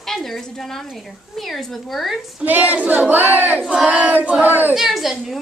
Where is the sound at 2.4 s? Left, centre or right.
Right.